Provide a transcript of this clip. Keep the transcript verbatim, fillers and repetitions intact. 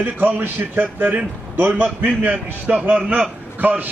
Eli kanlı şirketlerin doymak bilmeyen iştahlarına karşı.